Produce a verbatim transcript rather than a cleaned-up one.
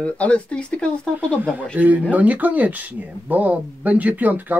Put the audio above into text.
Ale stylistyka została podobna właściwie, nie? No niekoniecznie, bo będzie piątka.